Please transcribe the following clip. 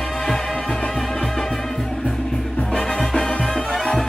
(no speech)